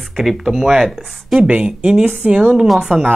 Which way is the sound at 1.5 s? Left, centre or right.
Right.